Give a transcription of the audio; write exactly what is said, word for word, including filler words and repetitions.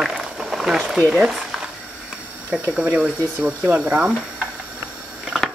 Наш перец, как я говорила, здесь его килограмм.